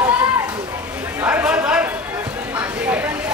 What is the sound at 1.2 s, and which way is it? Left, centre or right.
Chatter, centre.